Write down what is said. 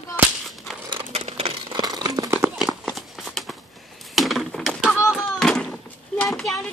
Oh, knocked down.